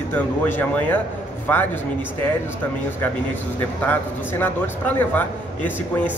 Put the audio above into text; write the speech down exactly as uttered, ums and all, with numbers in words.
Visitando hoje e amanhã vários ministérios, também os gabinetes dos deputados, dos senadores, para levar esse conhecimento.